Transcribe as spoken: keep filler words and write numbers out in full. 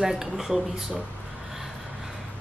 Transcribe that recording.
Like umhlobiso.